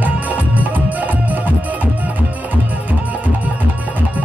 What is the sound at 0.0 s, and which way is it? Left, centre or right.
Music, right.